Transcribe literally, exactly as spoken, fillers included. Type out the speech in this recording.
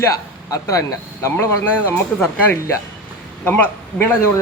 ഇല്ല, അത്ര തന്നെ. നമ്മൾ പറഞ്ഞത് നമുക്ക് സർക്കാരില്ല. നമ്മൾ വീണ ജോർജ്.